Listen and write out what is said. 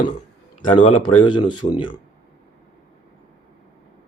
దానివల్ల ప్రయోజనం శూన్యం.